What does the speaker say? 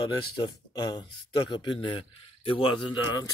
All that stuff stuck up in there. It wasn't.